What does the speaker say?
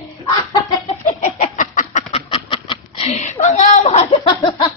Manga masalah.